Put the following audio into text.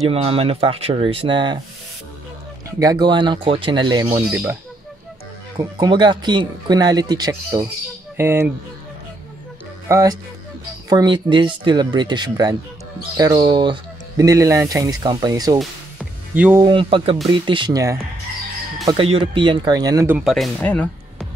Yung mga manufacturers na gagawa ng kotse na lemon, di ba? Kumbaga, quality check to. And for me, this is still a British brand. Pero binili lang ng Chinese company. So, yung pagka-British niya, pagka-European car niya, nandun pa rin. Ayan, no?